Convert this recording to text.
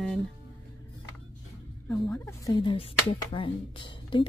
I want to say there's different, I think.